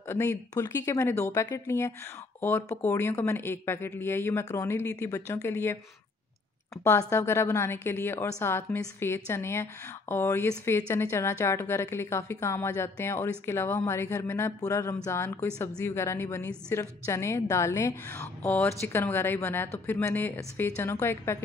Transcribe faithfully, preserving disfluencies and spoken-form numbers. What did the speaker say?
नहीं फुल्की के मैंने दो पैकेट लिए हैं और पकौड़ियों का मैंने एक पैकेट लिया है। ये मैक्रोनी ली थी बच्चों के लिए पास्ता वगैरह बनाने के लिए, और साथ में सफ़ेद चने हैं, और ये सफ़ेद चने चना चाट वगैरह के लिए काफ़ी काम आ जाते हैं। और इसके अलावा हमारे घर में ना पूरा रमज़ान कोई सब्ज़ी वगैरह नहीं बनी, सिर्फ चने, दालें और चिकन वगैरह ही बना है। तो फिर मैंने सफ़ेद चनों का एक पैकेट।